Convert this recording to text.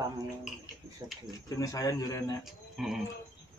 Sedih. Jenis saya njur enek. Heeh.